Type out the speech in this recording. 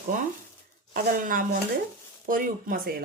அதில் நாம் வந்து பொரி உப்புமா செய்யலாம்.